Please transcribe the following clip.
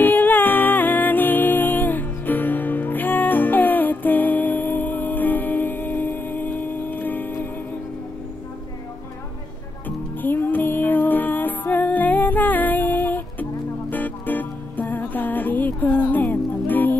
らに変えて。君を忘れない。曲がりくねった道。